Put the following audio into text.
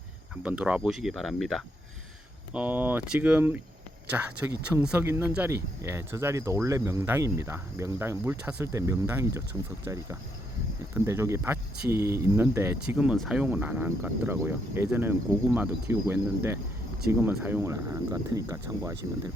한번 돌아보시기 바랍니다. 지금 자, 저기 청석 있는 자리, 예, 저 자리도 원래 명당입니다. 명당, 물 찼을 때 명당이죠, 청석 자리가. 예, 근데 저기 밭이 있는데 지금은 사용은 안 하는 것 같더라고요. 예전에는 고구마도 키우고 했는데 지금은 사용을 안 하는 것 같으니까 참고하시면 될.